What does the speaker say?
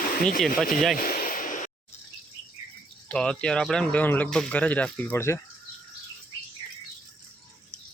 નીચે પછી જાય. તો અત્યારે આપણે એમ બેન લગભગ ઘરે જ રાખવી પડશે.